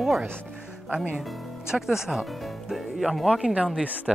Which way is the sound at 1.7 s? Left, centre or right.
Centre.